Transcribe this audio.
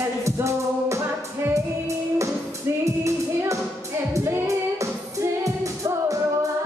And so I came to see him and listen for a while.